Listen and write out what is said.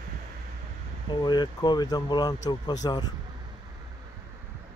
Ovo je COVID ambulanta u Pazaru.